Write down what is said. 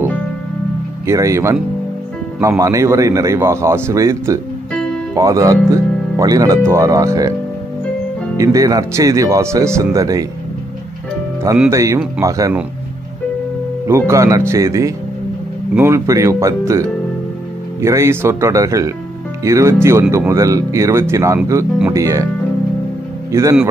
இறைவன் நம் அனைவரை நிறைவாக ஆசீர்வதித்து பாதுகாத்து வழிநடத்துவாராக. இன்றைய நற்செய்தி வாசக சிந்தனை: தந்தையும் மகனும். லூக்கா நற்செய்தி நூல் பிரிவு 10, இறை சொற்றொடர்கள் 21 முதல் 24 முடிய. இதன்